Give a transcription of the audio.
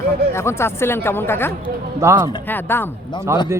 এখন চাচ্ছিলেন কেমন কাকা? দাম? হ্যাঁ, দাম। 3.5।